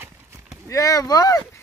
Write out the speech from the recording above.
Yeah, boy.